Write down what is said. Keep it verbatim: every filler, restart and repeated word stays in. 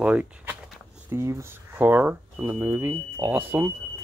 Like Steve's car from the movie. Awesome.